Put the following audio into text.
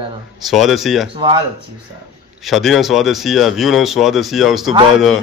سواد ایسی ہے؟ سواد اچھی سر۔ شادی نا سواد ایسی ہے، ویو نا سواد ایسی ہے، اس تو بعد۔